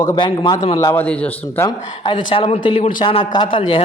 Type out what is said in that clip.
ఒక బ్యాంక్ మాత్రం మనం లావాదేవీ చేస్తుంటాం. అయితే చాలామంది తెలియకుండా చాలా ఖాతాలు.